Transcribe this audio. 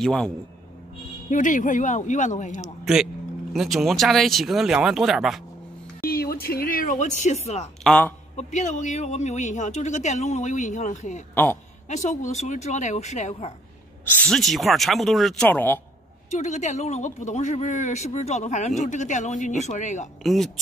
1.5万。你说这一块一万多块钱吗？对，那总共加在一起可能2万多点吧。咦，我听你这一说，我气死了。啊！我别的我跟你说我没有印象，就这个电笼子我有印象的很。哦。俺小姑子手里至少得有10来块。十几块全部都是赵总。就这个电笼子，我不懂是不是赵总，反正就这个电笼，就你说这个。你。